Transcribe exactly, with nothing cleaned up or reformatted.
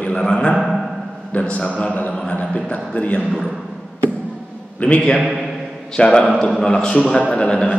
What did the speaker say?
Larangan dan sabar dalam menghadapi takdir yang buruk. Demikian cara untuk menolak syubhat adalah dengan